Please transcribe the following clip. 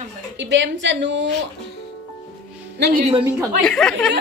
ꯏꯕꯦꯝ ꯆꯅꯨ꯫ ꯅꯪꯒꯤꯗꯤ ꯃꯃꯤꯡ ꯈꯪꯗꯦ꯫